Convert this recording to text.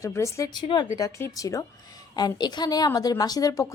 একটা ব্রেসলেট ছিল আর দুইটা ক্লিপ ছিল। অ্যান্ড এখানে আমাদের মাসিদের পক্ষ।